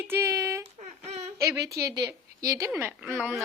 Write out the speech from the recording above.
Yedi. Evet yedi. Yedin mi? Nom.